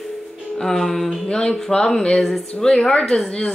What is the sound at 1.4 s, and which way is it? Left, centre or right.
Speech, centre.